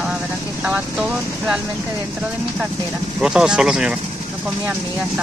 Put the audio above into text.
¿Verdad? Que estaba todo realmente dentro de mi cartera. ¿Vos estabas sola, señora? No, con mi amiga estaba.